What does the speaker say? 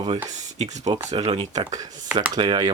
Z Xboxa, że oni tak zaklejają.